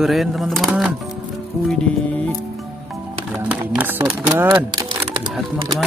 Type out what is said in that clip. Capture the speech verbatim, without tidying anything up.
Keren teman-teman. Widih. Yang ini shotgun. Lihat teman-teman.